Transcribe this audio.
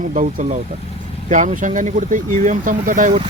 मुद्दा उचलला होता. त्या अनुषंगाने कुठे EVMचा मुद्दा डायव्हर्ट.